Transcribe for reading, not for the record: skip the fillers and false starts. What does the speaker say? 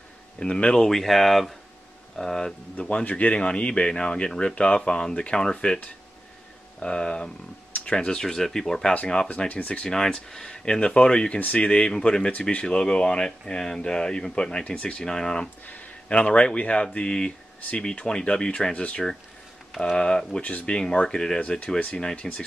In the middle we have the ones you're getting on eBay now and getting ripped off on, the counterfeit transistors that people are passing off as 1969s. In the photo you can see they even put a Mitsubishi logo on it and even put 1969 on them. And on the right we have the CB20W transistor, which is being marketed as a 2SC 1969.